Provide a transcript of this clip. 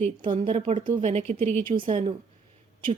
తొందరపడుతూ వెనక్కి తిరిగి చూశాను.